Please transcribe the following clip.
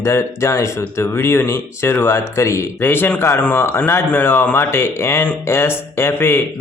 અંદર જાણીશું. તો વિડીયોની શરૂઆત કરીએ. રેશન કાર્ડમાં અનાજ મેળવવા માટે એનએસએફએ.